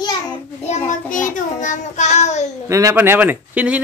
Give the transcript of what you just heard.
Yang waktu itu ngamuk kau. Ini apa nih, apa nih? Sini, sini.